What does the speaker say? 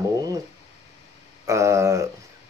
Muốn.